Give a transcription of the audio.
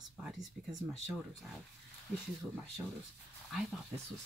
Bodies because of my shoulders. I have issues with my shoulders. I thought this was